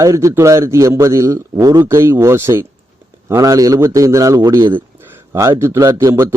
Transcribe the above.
1980இல் ஒரு கை ஓசை, ஆனால் 75 நாள் ஓடியது. 1981.